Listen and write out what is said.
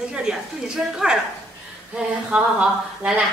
在这里啊，祝你生日快乐！哎，好好好，兰兰。